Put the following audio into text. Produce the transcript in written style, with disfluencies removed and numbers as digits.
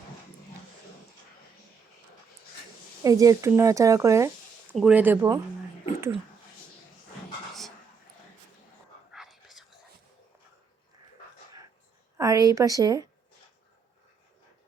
এই যে একটু নাড়াচাড়া করে গুঁড়ে দেব একটু। আর এই পাশে।